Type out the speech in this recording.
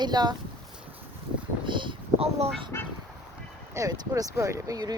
Ela. Allah. Evet, burası böyle bir yürüyüş.